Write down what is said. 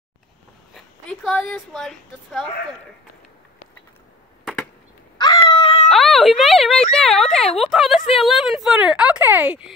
We call this one the 12-footer. Oh, he made it right there. Okay, we'll call this the 11-footer. Okay.